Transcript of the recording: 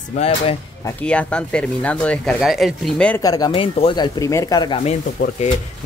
Pues aquí ya están terminando de descargar el primer cargamento, oiga, el primer cargamento, porque